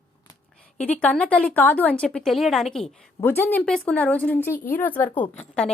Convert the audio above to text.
ఇది కన్న తల్లి కాదు అని చెప్పి తెలియడానికి భుజం నింపేసుకున్న రోజు నుంచి ఈ రోజు వరకు తన.